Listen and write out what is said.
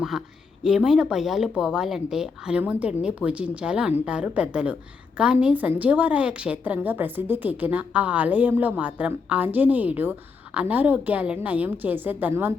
ఏమైనా భయాలు పోవాలంటే హనుమంతుడిని పూజించాలి అంటారు పెద్దలు. కానీ సంజీవరాయ క్షేత్రంగా ప్రసిద్ధికెక్కిన ఆ ఆలయంలో మాత్రం ఆంజనేయుడు అనారోగ్యాలను నయం చేసే.